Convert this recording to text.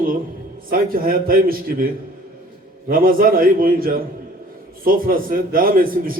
Sanki hayattaymış gibi Ramazan ayı boyunca sofrası devam etsin.